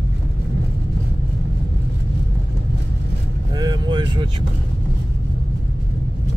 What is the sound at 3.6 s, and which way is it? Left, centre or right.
Vehicle, centre.